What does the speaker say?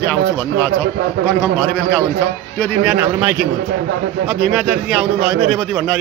आउँछु भन्नुभएको छ, कन्फर्म भरे बेलुका हुन्छ। त्यो दिन बिहान हाम्रो माइकिङ हुन्छ। अब भीमाचार्यजी आउनु भएन, रेवती भण्डारी।